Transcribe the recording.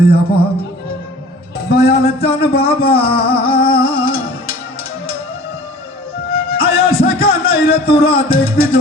আমার দয়াল চান বাবা। আয়া সেখানে রে তোরা দেখবি।